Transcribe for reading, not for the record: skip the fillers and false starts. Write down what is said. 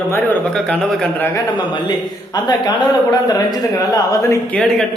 மாதிரி ஒரு பக்கம் கனவு கண்டுறாங்க நம்ம மல்லி. அந்த கனவுல கூட அந்த ரஞ்சித்துங்க நல்லா அவதனி கேடு கட்ட.